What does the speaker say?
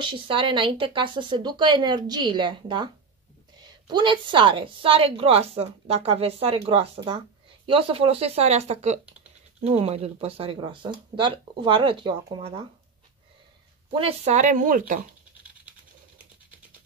Și sare înainte ca să se ducă energiile, da? Puneți sare, sare groasă, dacă aveți sare groasă, da? Eu o să folosesc sarea asta că nu mă mai duc după sare groasă, dar vă arăt eu acum, da? Puneți sare multă.